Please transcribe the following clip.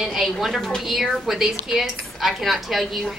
A wonderful year with these kids. I cannot tell you